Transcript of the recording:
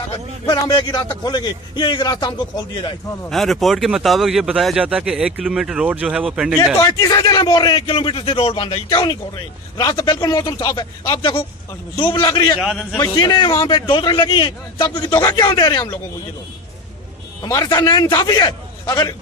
फिर हम एक ही रास्ता खोलेंगे, ये एक रास्ता हमको खोल दिया जाए। हाँ, रिपोर्ट के मुताबिक ये बताया जाता है कि 1 किलोमीटर रोड जो है वो पेंडिंग है। ये तो तीसरे दिन हम बोल रहे हैं 1 किलोमीटर से रोड बंद है, क्यों नहीं खोल रहे हैं? रास्ता बिल्कुल मौसम साफ है, आप देखो धूप लग रही है, मशीनें वहाँ पे डोजर लगी हैं, सब धोखा क्यों दे रहे हैं हम लोगों को? ये लोग हमारे साथ नाइंसाफी है। अगर।